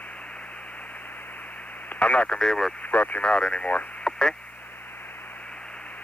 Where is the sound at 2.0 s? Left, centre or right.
Left.